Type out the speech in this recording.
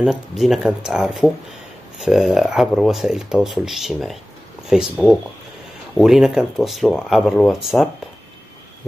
بدينا كنتعارفوا عبر وسائل التواصل الاجتماعي، فيسبوك، ولينا كنتواصلوا عبر الواتساب.